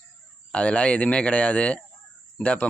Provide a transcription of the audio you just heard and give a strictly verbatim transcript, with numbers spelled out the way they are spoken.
அதெல்லாம் எதுவுமே கிடையாது. இந்த இப்போ.